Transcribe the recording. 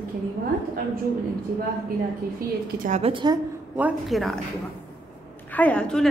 الكلمات، أرجو الانتباه إلى كيفية كتابتها وقراءتها. حياة.